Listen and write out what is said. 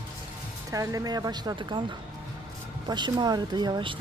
Terlemeye başladık. Başım ağrıdı yavaş.